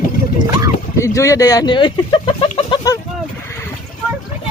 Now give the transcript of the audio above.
Enjoy ya dayani oy.